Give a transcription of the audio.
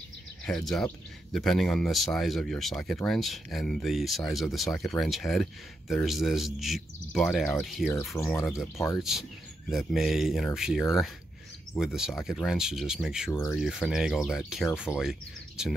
Heads up, depending on the size of your socket wrench and the size of the socket wrench head, there's this butt out here from one of the parts that may interfere with the socket wrench, so just make sure you finagle that carefully to